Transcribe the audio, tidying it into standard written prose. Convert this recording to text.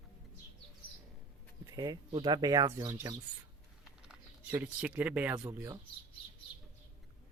Ve bu da beyaz yoncamız. Şöyle çiçekleri beyaz oluyor.